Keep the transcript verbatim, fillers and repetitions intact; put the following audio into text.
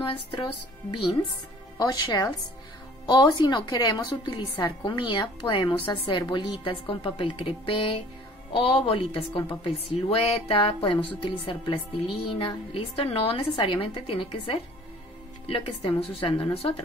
Nuestros beans o shells, o si no queremos utilizar comida, podemos hacer bolitas con papel crepé o bolitas con papel silueta, podemos utilizar plastilina, ¿listo? No necesariamente tiene que ser lo que estemos usando nosotros.